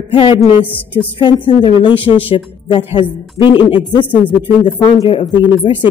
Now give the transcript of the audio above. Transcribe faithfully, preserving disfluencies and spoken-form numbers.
Preparedness to strengthen the relationship that has been in existence between the founder of the university.